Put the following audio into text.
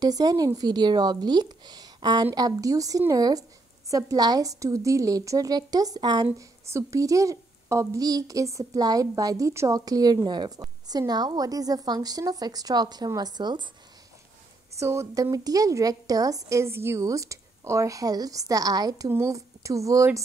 And inferior oblique, and abducens nerve supplies to the lateral rectus, and superior oblique is supplied by the trochlear nerve. So now what is the function of extraocular muscles? So the medial rectus is used or helps the eye to move towards